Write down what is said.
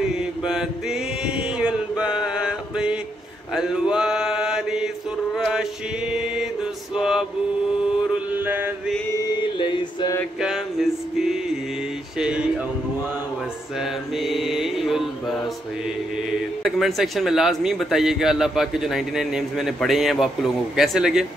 बदीउल बाक़ी अलवारिसुर रशीदुस सबूरुल्लज़ी लैसा कमिस्लिही शैअन व हुवस समीउल बसीर। Comment section में लाजमी बताइएगा अल्लाह पाक के जो 99 नेम्स मैंने पढ़े हैं वो आपको लोगों को कैसे लगे।